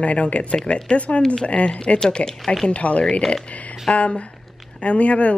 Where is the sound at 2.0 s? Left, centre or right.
Left.